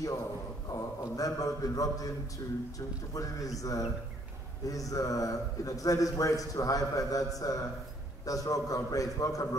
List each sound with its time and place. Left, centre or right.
0.7 s a man's voice: left
3.2 s a man's voice: left